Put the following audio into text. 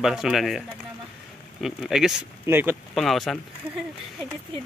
Bahasa Sundanya ya. Sunda mah. Egis nggak ikut pengawasan? Egis.